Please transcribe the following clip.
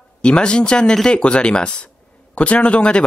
イマジンチャンネルでござります。こちらの動画では、